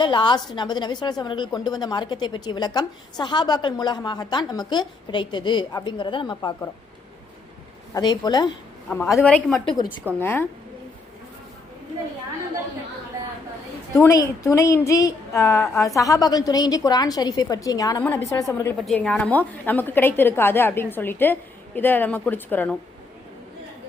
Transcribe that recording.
Last நமது நபி ஸல்லல்லாஹு அலைஹி அவர்கள் கொண்டு வந்த மார்க்கத்தை பற்றிய விளக்கம் சஹாபாக்கள் மூலமாகத்தான் நமக்கு கிடைத்தது அப்படிங்கிறத நம்ம பார்க்குறோம். அதே போல் ஆமாம், அது வரைக்கும் மட்டும் குறிச்சிக்கோங்க. துணையின்றி சஹாபாக்கள் துணையின்றி குர்ஆன் ஷரீஃபை பற்றிய ஞானமும் நபி ஸல்லல்லாஹு அலைஹி அவர்கள் பற்றிய ஞானமும் நமக்கு கிடைத்திருக்காது அப்படின்னு சொல்லிட்டு இதை நம்ம குறிச்சுக்கிறணும்.